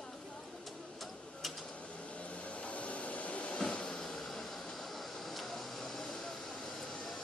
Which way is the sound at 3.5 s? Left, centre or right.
Left.